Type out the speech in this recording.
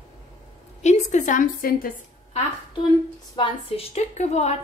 Insgesamt sind es 28 Stück geworden.